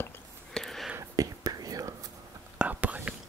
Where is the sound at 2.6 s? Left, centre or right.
Centre.